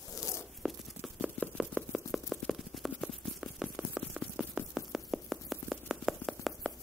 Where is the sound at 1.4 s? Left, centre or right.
Left.